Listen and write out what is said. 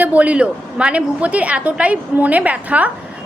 বলিল, মানে ভূপতির এতটাই মনে ব্যথা।